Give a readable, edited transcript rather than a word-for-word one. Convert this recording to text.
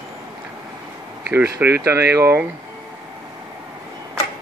Kulsprutan är igång.